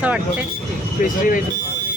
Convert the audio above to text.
वाटते. पेस्ट्री.